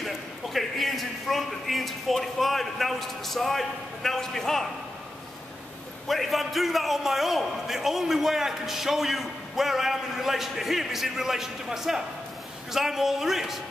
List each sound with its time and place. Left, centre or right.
0.0 s a man's voice: centre
6.0 s a man's voice: centre